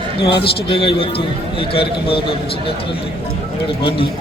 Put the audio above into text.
ನೀವು ಆದಷ್ಟು ಬೇಗ ಇವತ್ತು ಈ ಕಾರ್ಯಕ್ರಮವನ್ನು ಮುಗಿಸಿದ ನಂತರ ಒಳಗಡೆ ಬನ್ನಿ.